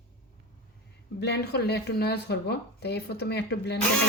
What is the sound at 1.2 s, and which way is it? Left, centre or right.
Speech, left.